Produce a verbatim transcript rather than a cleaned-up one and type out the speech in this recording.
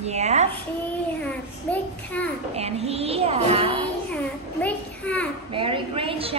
Yes. She has big hat. And he has. He has big hat. Very great.